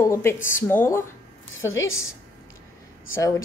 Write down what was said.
A bit smaller for this, so we're